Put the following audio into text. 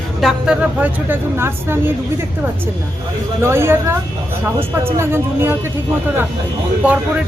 ডাক্তাররা ভয় ছোটে একজন নার্স না নিয়ে রুগী দেখতে পাচ্ছেন না, লয়াররা সাহস পাচ্ছেন না একজন জুনিয়রকে ঠিক মতো রাখতে, কর্পোরেট।